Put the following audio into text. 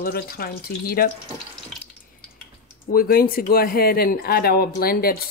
A little time to heat up. We're going to go ahead and add our blended